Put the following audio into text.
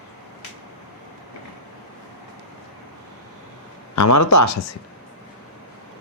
আমারও তো আশা ছিল।